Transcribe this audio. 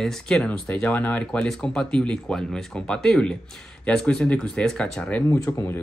Quieran. Ustedes ya van a ver cuál es compatible y cuál no es compatible. Ya es cuestión de que ustedes cacharren mucho, como yo.